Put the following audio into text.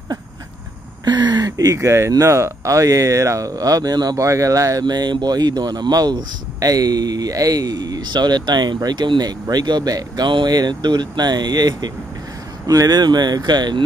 He cutting up. Oh, yeah, though. Up in the parking lot, man, boy, he doing the most. Hey, hey, show that thing. Break your neck, break your back. Go ahead and do the thing, yeah. Let this man cutting.